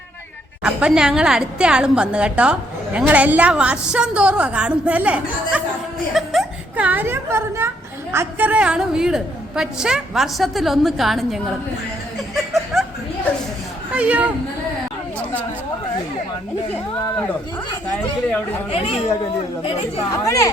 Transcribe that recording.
അപ്പം ഞങ്ങൾ അടുത്ത ആളും വന്നു കേട്ടോ. ഞങ്ങൾ എല്ലാ വർഷം തോറുമാ കാണുന്നല്ലേ. കാര്യം പറഞ്ഞ അക്കരെയാണ് വീട്, പക്ഷെ വർഷത്തിലൊന്ന് കാണും ഞങ്ങൾ. അയ്യോ. അപ്പോഴേ.